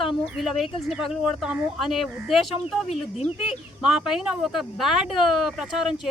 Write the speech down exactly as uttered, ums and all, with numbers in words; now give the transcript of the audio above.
వీళ్ళ వెహికల్స్ని పగలగొడతాము అనే ఉద్దేశంతో వీళ్ళు దింపి మా పైన ఒక బ్యాడ్ ప్రచారం.